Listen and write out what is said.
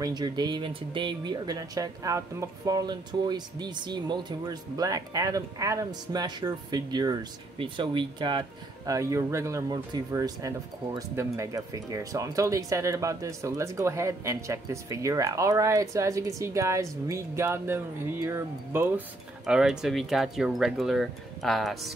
Ranger Dave, and today we are gonna check out the McFarlane Toys DC Multiverse Black Adam Atom Smasher figures. So we got your regular Multiverse and of course the Mega figure. So I'm totally excited about this, so let's go ahead and check this figure out. Alright, so as you can see guys, we got them here both. Alright, so we got your regular